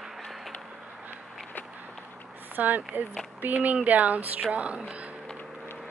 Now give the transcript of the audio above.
Sun is beaming down strong.